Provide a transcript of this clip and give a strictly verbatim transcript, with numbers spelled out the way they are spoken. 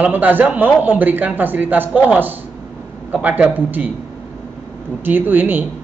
Multazam mau memberikan fasilitas co-host kepada Budi. Budi itu ini.